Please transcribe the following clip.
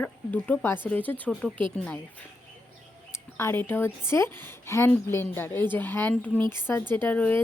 দুটো পাশে রয়েছে ছোট কেক নাইফ। আর এটা হচ্ছে হ্যান্ড ব্লেন্ডার, এই যে হ্যান্ড মিক্সার যেটা রয়েছে।